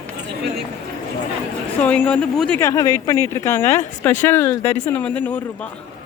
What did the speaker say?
So இங்கே வந்து பூஜைக்காக wait பண்ணிகிட்டு இருக்காங்க. ஸ்பெஷல் தரிசனம் வந்து 100 ரூபா.